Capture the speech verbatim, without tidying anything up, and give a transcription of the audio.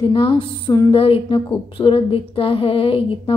इतना सुंदर, इतना खूबसूरत दिखता है, इतना।